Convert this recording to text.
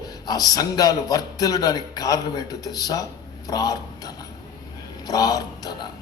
ఆ సంఘాలు వర్తిల్లడానికి కారణం ఏంటో తెలుసా? ప్రార్థన, ప్రార్థన.